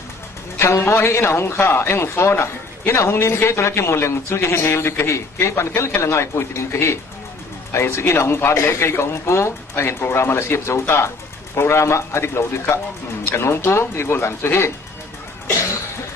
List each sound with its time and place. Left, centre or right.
0.6 s a man's voice: left